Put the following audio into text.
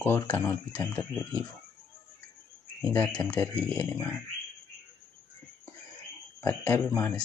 God cannot be tempted with evil, neither tempted he any man. But every man is